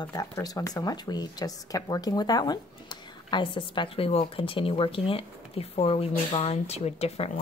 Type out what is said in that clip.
Love that first one so much, we just kept working with that one. I suspect we will continue working it before we move on to a different one.